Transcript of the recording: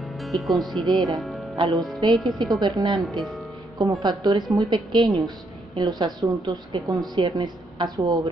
Y considera a los reyes y gobernantes como factores muy pequeños en los asuntos que conciernen a su obra.